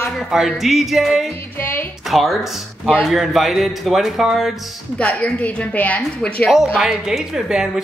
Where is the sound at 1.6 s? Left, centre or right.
Left.